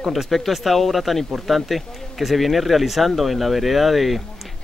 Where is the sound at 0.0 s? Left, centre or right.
Centre.